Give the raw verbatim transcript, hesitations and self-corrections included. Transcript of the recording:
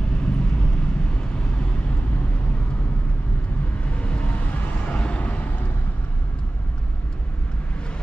(no speech)